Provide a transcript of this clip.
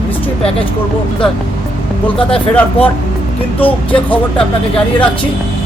নিশ্চয়ই প্যাকেজ করব কলকাতায় ফেরার পর। কিন্তু যে খবরটা আপনাকে জানিয়ে রাখছি,